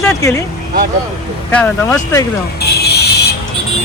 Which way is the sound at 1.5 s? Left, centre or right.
Centre.